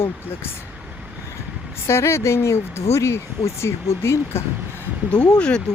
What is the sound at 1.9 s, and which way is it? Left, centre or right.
Speech, left.